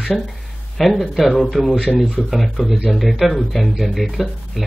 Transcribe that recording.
And the rotary motion, if you connect to the generator, we can generate the